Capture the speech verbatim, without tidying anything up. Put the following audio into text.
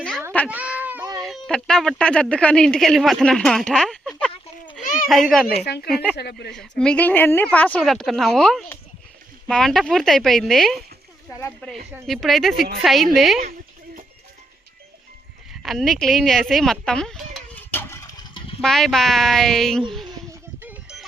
తట్- తట్టా బుట్టా సర్దుకొని ఇంటికి వెళ్ళిపోతున్నాం అనమాట. అదిగోండి, మిగిలిన అన్ని పార్సల్ కట్టుకున్నాము. మా వంట పూర్తి అయిపోయింది. ఇప్పుడైతే సిక్స్ అయింది. అన్నీ క్లీన్ చేసి మొత్తం. Bye bye.